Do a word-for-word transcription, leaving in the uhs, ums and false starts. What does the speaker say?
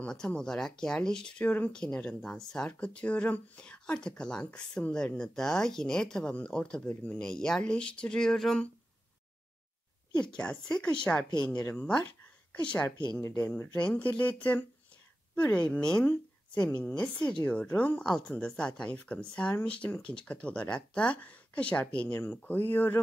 Tam olarak yerleştiriyorum. Kenarından sarkıtıyorum. Arta kalan kısımlarını da yine tavamın orta bölümüne yerleştiriyorum. Bir kase kaşar peynirim var. Kaşar peynirlerimi rendeledim. Böreğimin zeminine seriyorum. Altında zaten yufkamı sermiştim. İkinci kat olarak da kaşar peynirimi koyuyorum.